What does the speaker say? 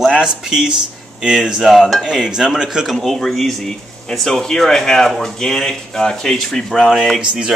Last piece is the eggs. I'm going to cook them over easy. And so here I have organic cage-free brown eggs. These are